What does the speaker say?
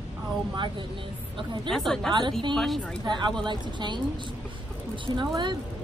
Oh my goodness. Okay, there's a lot of things that I would like to change. But you know what?